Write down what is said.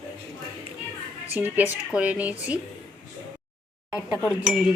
চিনি পেস্ট করে নিয়েছি। একটা করে ডিম দিয়ে।